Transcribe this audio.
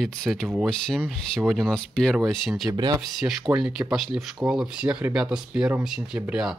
38. Сегодня у нас 1 сентября. Все школьники пошли в школу. Всех, ребята, с 1 сентября.